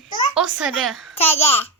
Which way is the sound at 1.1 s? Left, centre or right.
Centre.